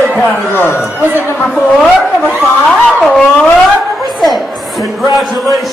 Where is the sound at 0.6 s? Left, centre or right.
Left.